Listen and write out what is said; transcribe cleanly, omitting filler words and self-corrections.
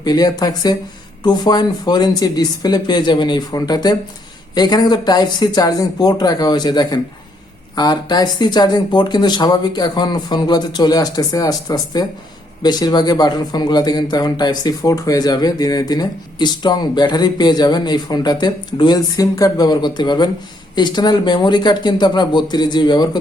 Player থাকছে, 2.4 inch display পেয়ে যাবেন এই ফোনটাতে। এখানে কিন্তু type C charging port রাখা হয়েছে দেখেন। আর type C charging port কিন্তু স্বাভাবিক এখন ফোনগুলোতে চলে আসতেছে আস্তে আস্তে। বেশিরভাগই বাটন ফোনগুলোতে কিন্তু এখন type C port হয়ে যাবে দিনে দিনে। স্ট্রং ব্যাটারি পেয়ে যাবেন এই ফোনটাতে। ডুয়েল সিম কার্ড ব্যবহার করতে পারবেন। External memory card কিন্তু আপনার 32 জিবি ব্যবহার করতে।